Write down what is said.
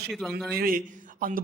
షీట్లు అనేవి.